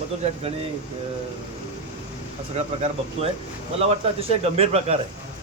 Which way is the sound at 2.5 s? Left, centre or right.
Right.